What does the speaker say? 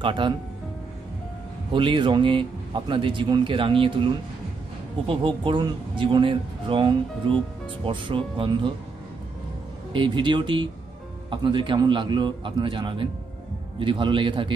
কাটান। হোলির রঙে আপনাদের জীবনকে রাঙিয়ে তুলুন, উপভোগ করুন জীবনের রং, রূপ, স্পর্শ, গন্ধ। এই ভিডিওটি আপনাদের কেমন লাগলো আপনারা জানাবেন। যদি ভালো লেগে থাকে।